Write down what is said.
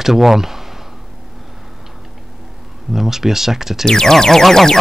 1. There must be a Sector 2. Oh, oh, oh, oh,